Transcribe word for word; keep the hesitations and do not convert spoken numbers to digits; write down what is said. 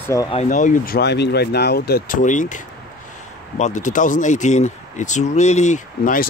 So I know you're driving right now the Touring, but the two thousand eighteen, it's really nice.